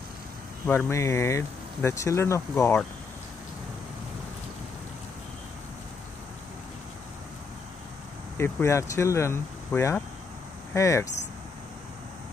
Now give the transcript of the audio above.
Were made the children of God. If we are children, we are heirs.